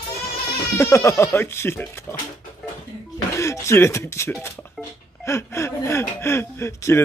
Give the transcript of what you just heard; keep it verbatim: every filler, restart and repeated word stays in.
切れた。切れた切れた。切れ。